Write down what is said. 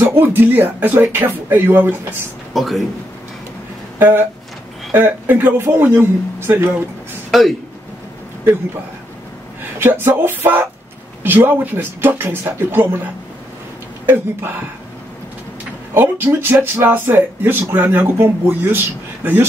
Sɛ wo deal a, ɛsɛ ɔyɛ careful, ɛyɛ Jehovah Witness. Nkramofoɔ ho nyɛ hu sɛ Jehovah Witness. Hey. Ehu paa. Hwɛ, sɛ wofa Jehovah Witness doctrines a ekura wɔn na ehu paa. Wɔn tumi kyerɛkyerɛ sɛ Yesu kura Nyankopɔn bɔ Yesu na Yesu.